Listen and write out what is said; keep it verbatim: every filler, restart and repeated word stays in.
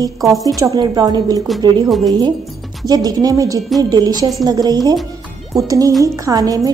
Coffee chocolate brownie बिल्कुल ready हो गई है। ये दिखने में जितनी डिलीशियस लग रही है उतनी ही खाने में।